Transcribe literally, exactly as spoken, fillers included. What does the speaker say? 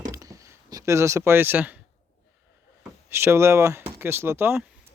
Сюди засипається щавлева кислота.